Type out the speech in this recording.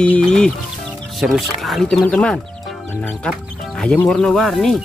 Ih, seru sekali teman-teman menangkap ayam warna-warni.